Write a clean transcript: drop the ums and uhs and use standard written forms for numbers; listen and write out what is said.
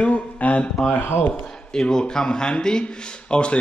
And I hope it will come handy. Obviously,